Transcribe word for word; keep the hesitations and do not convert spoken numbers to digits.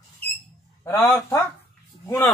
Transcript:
ର ଅର୍ଥ ଗୁଣନ।